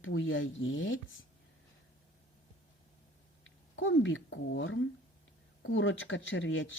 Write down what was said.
Яєць, комбікорм, курочка черв'ячок.